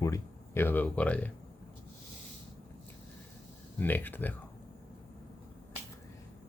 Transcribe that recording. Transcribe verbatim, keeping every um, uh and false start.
কুড়ি, এভাবেও করা যায়। নেক্সট দেখো।